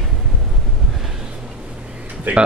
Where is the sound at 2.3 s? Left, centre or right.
Right.